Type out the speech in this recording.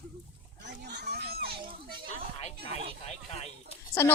ขายไก่ ขายไก่ สนุก